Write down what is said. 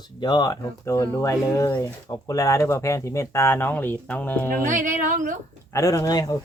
สุดยอดหกตัวรวยเลย ขอบคุณหลายๆด้วยประแพนที่เมตตาน้องหลีดน้องเนย น้องเนยได้ลองดู อ่ะดูน้องเนยโอ